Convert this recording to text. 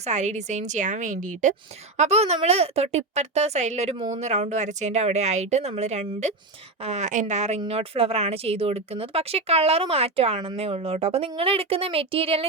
Sari design ചെയ്യാൻ വേണ്ടിയിട്ട്. അപ്പോൾ നമ്മൾ തൊട്ടിപ്പുറത്തെ സൈഡിലൊരു 3 റൗണ്ട് വരച്ചതിന്റെ അവിടെ ആയിട്ട് നമ്മൾ 2 റിംഗ് not ഫ്ലവറാണ് ചെയ്ത് കൊടുക്കുന്നത്. പക്ഷേ കളറ് മാറ്റമാണെന്നേ ഉള്ളൂ കേട്ടോ. അപ്പോൾ നിങ്ങളെടുക്കുന്ന മെറ്റീരിയലിന്